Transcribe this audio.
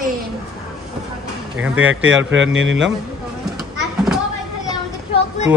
এখান থেকে একটা এয়ার ফ্রায়ার নিয়ে নিলাম।